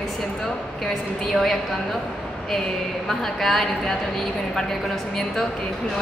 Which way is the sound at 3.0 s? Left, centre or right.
Centre.